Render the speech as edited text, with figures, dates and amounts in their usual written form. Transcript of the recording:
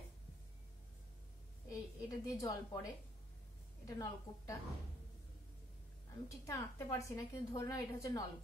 এই এটা দিয়ে জল পড়ে, এটা নলকূপটা আমি ঠিকঠাক আঁকতে পারছি না, কিন্তু ধরে নাও এটা হচ্ছে নলকূপ।